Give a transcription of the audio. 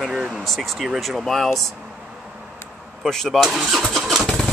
160 original miles. Push the button.